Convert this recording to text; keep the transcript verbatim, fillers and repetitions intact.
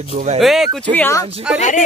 ए कुछ भी। हाँ अरे।